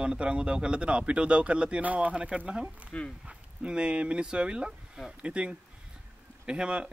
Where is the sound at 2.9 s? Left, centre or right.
Left.